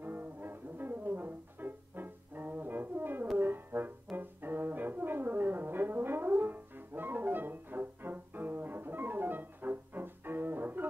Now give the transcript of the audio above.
(no speech)